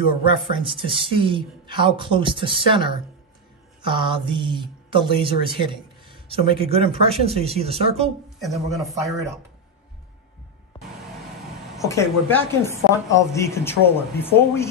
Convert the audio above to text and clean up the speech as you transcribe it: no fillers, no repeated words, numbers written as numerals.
A reference to see how close to center the laser is hitting. So make a good impression so you see the circle, and then we're going to fire it up. Okay, we're back in front of the controller. Before we